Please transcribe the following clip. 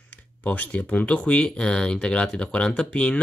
Posti appunto qui, integrati da 40 pin.